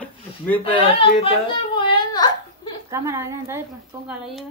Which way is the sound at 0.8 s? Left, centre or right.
Left.